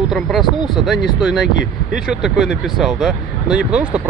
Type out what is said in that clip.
Утром проснулся, да, не с той ноги, и что-то такое написал, да, но не потому что